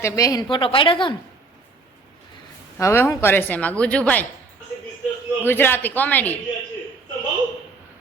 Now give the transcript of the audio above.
તે બેહીન ફોટો પાડ્યો હતો ને. હવે શું કરે છે એમાં ગુજુભાઈ? ગુજરાતી કોમેડી.